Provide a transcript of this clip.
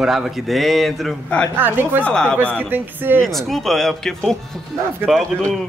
Morava aqui dentro. Ah, tem coisa que tem que ser, Me desculpa, é porque foi algo do...